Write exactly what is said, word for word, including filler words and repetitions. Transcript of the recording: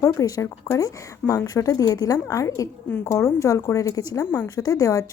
Pressure কুকারে মাংসটা দিয়ে দিলাম, আর গরম জল করে রেখেছিলাম মাংসতে দেওয়ার।